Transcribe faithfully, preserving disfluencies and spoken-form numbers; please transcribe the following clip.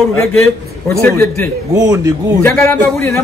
Olubege, okitegedde? Gundi gundi. Njagala mbabulire.